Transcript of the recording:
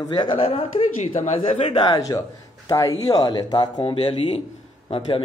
Vê, a galera não acredita, mas é verdade, ó. Tá aí, olha, tá a Kombi ali, mapeamento.